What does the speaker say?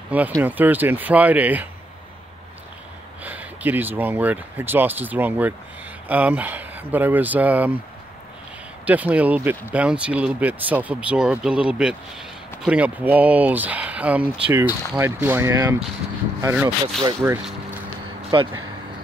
And left me on Thursday and Friday. Giddy's the wrong word. Exhausted is the wrong word. But I was definitely a little bit bouncy, a little bit self-absorbed, a little bit putting up walls to hide who I am. I don't know if that's the right word. But